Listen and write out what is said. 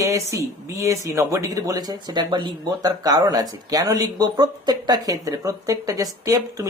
BAC 90 degree বলেছে, সেটা একবার লিখবো, তার কারণ আছে কেন লিখবো। প্রত্যেকটা ক্ষেত্রে প্রত্যেকটা যে স্টেপ তুমি।